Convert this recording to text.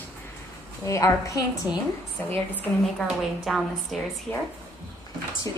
They are painting, so we are just going to make our way down the stairs here to the